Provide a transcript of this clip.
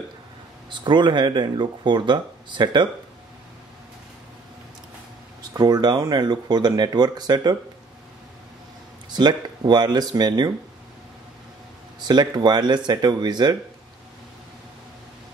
Scroll ahead and look for the setup. Scroll down and look for the network setup. Select wireless menu. Select wireless setup wizard.